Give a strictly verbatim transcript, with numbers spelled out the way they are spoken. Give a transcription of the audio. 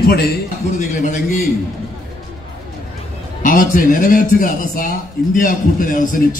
இப்படி வாக்குறுதிகளை வழங்கி அவற்றை நிறைவேற்றுகிற அரசா இந்தியா கூட்டணி அரசு.